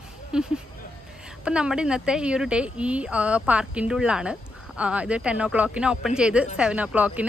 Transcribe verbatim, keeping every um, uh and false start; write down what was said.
അപ്പം നമ്മുടെ ഇന്നത്തെ ഈ ഒരു ഡേ ഈ പാർക്കിന്റെ ഉള്ളിലാണ്. ഇത് ടെൻ ഓ ക്ലോക്കിന് ഓപ്പൺ ചെയ്ത് സെവൻ ഓ ക്ലോക്കിന്.